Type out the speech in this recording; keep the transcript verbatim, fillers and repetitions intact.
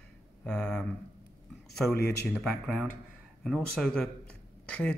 um, foliage in the background, and also the clear.